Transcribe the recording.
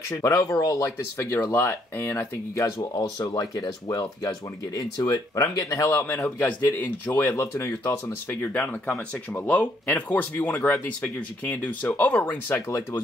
But overall, I like this figure a lot, and I think you guys will also like it as well if you guys want to get into it. But I'm getting the hell out, man. I hope you guys did enjoy. I'd love to know your thoughts on this figure down in the comment section below. And of course, if you want to grab these figures, you can do so over at Ringside Collectibles.